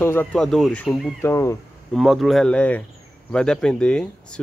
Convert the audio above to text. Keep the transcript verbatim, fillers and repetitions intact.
São os atuadores, um botão, um módulo relé, vai depender se